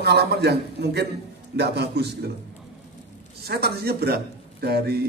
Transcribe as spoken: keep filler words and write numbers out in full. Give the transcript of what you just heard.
Pengalaman yang mungkin tidak bagus gitu loh. Saya transisinya berat dari.